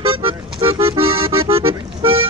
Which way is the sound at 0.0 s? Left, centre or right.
Right.